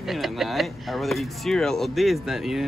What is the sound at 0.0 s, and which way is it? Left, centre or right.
Speech, centre.